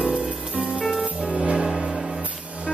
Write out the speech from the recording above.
(no speech)